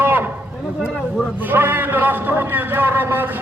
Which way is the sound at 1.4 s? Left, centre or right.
Right.